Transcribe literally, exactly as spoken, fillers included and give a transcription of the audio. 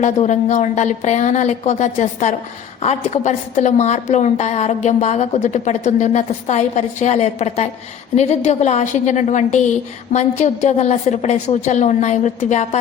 దూరంగా ఉండాలి. ప్రయాణాలు ఎక్కువగా చేస్తారు. ఆర్థిక పరిస్థితుల్లో మార్పులు ఉంటాయి. ఆరోగ్యం బాగా కుదుట పడుతుంది. ఉన్నత స్థాయి పరిచయాలు ఏర్పడతాయి. నిరుద్యోగులు ఆశించినటువంటి మంచి ఉద్యోగంలో స్థిరపడే సూచనలు ఉన్నాయి. వృత్తి వ్యాపార.